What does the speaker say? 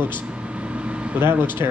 That looks terrible.